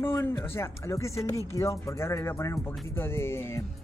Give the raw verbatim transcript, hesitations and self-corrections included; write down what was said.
O sea, lo que es el líquido, porque ahora le voy a poner un poquitito de,